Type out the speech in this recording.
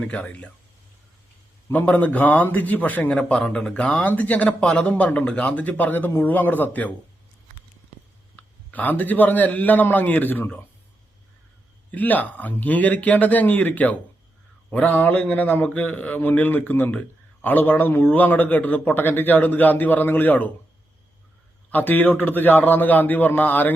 എനിക്കറിയില്ല. ഇപ്പം പറയുന്നത് ഗാന്ധിജി പക്ഷെ ഇങ്ങനെ പറഞ്ഞിട്ടുണ്ട്. ഗാന്ധിജി അങ്ങനെ പലതും പറഞ്ഞിട്ടുണ്ട്. ഗാന്ധിജി പറഞ്ഞത് മുഴുവൻ അങ്ങോട്ട് സത്യമാവും. ഗാന്ധിജി പറഞ്ഞ എല്ലാം നമ്മൾ അംഗീകരിച്ചിട്ടുണ്ടോ? ഇല്ല. അംഗീകരിക്കേണ്ടതേ അംഗീകരിക്കാവൂ. ഒരാൾ ഇങ്ങനെ നമുക്ക് മുന്നിൽ നിൽക്കുന്നുണ്ട്, ആള് പറയണത് മുഴുവൻ അങ്ങോട്ട് കേട്ടിട്ട് പൊട്ടക്കറ്റി ചാടുന്നു ഗാന്ധി പറഞ്ഞ നിങ്ങൾ ചാടുമോ? ആ തീയിലോട്ടെടുത്ത് ചാടറാന്ന് ഗാന്ധി പറഞ്ഞാൽ ആരെങ്കിലും